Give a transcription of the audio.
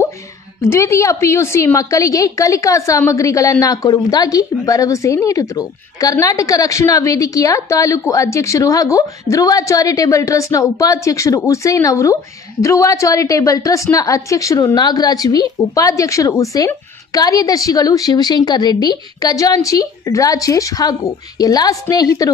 ದ್ವಿತೀಯ ಪಿಯುಸಿ ಮಕ್ಕಳಿಗೆ ಕಲಿಕಾ ಸಾಮಗ್ರಿಗಳನ್ನು ಕೊಡುವುದಾಗಿ ಭರವಸೆ ನೀಡಿದರು. ಕರ್ನಾಟಕ ರಕ್ಷಣಾ ವೇದಿಕೆಯ ತಾಲೂಕು ಅಧ್ಯಕ್ಷರು ಹಾಗೂ ಧ್ರುವ ಚಾರಿಟೇಬಲ್ ಟ್ರಸ್ಟ್ನ ಉಪಾಧ್ಯಕ್ಷರು ಹುಸೇನ್ ಅವರು, ಧ್ರುವ ಚಾರಿಟೇಬಲ್ ಟ್ರಸ್ಟ್ನ ಅಧ್ಯಕ್ಷರು ನಾಗರಾಜ್ ವಿ, ಉಪಾಧ್ಯಕ್ಷರು ಹುಸೇನ್, ಕಾರ್ಯದರ್ಶಿಗಳು ಶಿವಶಂಕರ್ ರೆಡ್ಡಿ, ಖಜಾಂಚಿ ರಾಜೇಶ್ ಹಾಗೂ ಎಲ್ಲಾ ಸ್ನೇಹಿತರು.